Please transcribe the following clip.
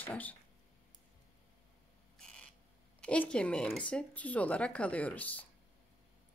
İlk ilmeğimizi düz olarak alıyoruz.